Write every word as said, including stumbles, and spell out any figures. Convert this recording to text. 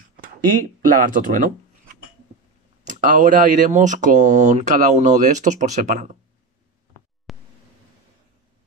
Y Lagarto Trueno. Ahora iremos con cada uno de estos por separado.